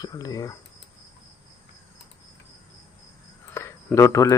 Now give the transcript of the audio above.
चलिए दो ठो ले।